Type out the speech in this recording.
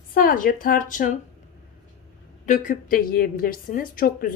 Sadece tarçın döküp de yiyebilirsiniz. Çok güzel.